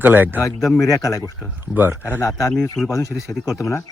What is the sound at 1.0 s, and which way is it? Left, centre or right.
Speech, left.